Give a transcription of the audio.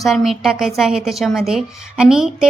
मीठ टाकायचं आहे त्याच्यामध्ये आणि ते.